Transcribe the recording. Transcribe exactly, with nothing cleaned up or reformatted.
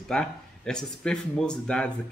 Tá? Essas perfumosidades aqui.